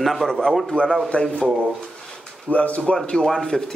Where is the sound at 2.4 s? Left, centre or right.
Left.